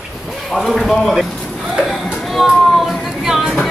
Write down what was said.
우와, 어떡해, 아니야.